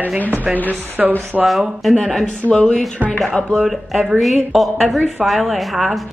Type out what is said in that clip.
Editing has been just so slow. And then I'm slowly trying to upload every file I have.